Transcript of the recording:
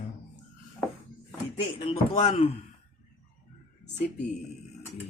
Titi ng Butuan City.